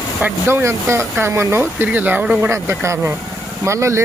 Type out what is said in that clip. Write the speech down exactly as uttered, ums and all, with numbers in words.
పడ్డం ఎంత కామనో తిరిగి లేవడం కూడా అంత కామన్. మళ్ళీ.